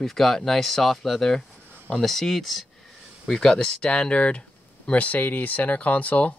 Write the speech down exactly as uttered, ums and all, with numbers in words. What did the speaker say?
We've got nice soft leather on the seats. We've got the standard Mercedes center console.